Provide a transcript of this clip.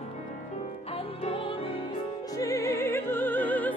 And always j'ai deux.